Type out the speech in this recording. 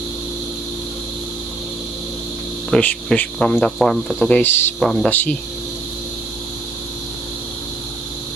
Fresh fresh from the farm pa to guys, from the sea.